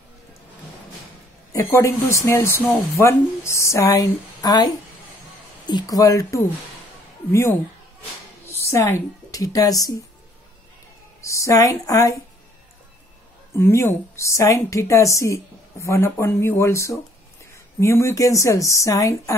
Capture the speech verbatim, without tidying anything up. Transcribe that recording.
According to Snell's law, one sin I equal to mu sin theta c. Sin I mu sin theta c, one upon mu also. Mu mu cancel, sin.